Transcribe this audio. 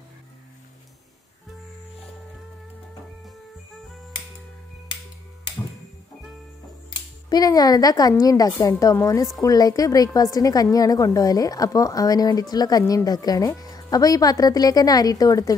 പിന്നെ ഞാനിതാ കഞ്ഞി ഉണ്ടാക്കുകയാണ് കേട്ടോ. മോന് സ്കൂളിലേക്ക് ബ്രേക്ക്ഫാസ്റ്റിന് കഞ്ഞിയാണ് കൊണ്ടുപോകൽ. അപ്പോൾ അവന് വേണ്ടിയിട്ടുള്ള കഞ്ഞി ഉണ്ടാക്കുകയാണ്. അപ്പോൾ ഈ പാത്രത്തിലേക്ക് തന്നെ അരിയിട്ട് കൊടുത്തിട്ട്.